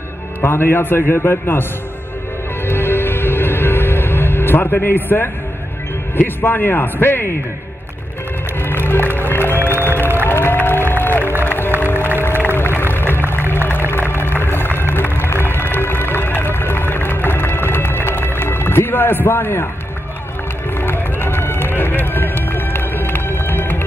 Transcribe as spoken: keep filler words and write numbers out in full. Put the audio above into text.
Pan Jacek Bednarz. Czwarte miejsce Hiszpania, Spain. Viva España!